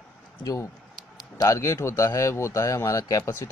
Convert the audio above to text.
जो टारगेट होता है वो होता है हमारा कैपेसिटर।